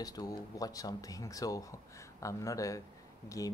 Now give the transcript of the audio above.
Just to watch something. So I'm not a gamer.